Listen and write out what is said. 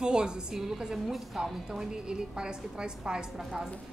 Nervoso, assim, o Lucas é muito calmo, então ele parece que traz paz pra casa.